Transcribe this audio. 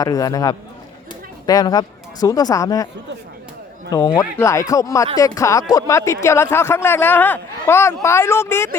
เรือนะครับ แต้มนะครับ0-3นะฮะ โหนงดไหลเข้ามาเจขากดมาติดเกี่ยวหลังเท้าครั้งแรกแล้วฮะป้อนไปลูกนี้ติ